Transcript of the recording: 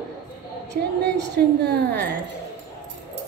Chandan Shringar.